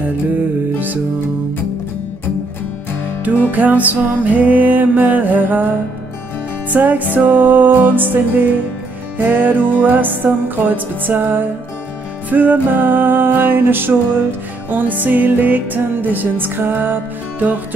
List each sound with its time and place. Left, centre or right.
3.5 s music: right
6.7 s music: right